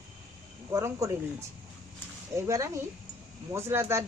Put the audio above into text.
গরম করে নিয়েছি। এবার আমি মশলাদার।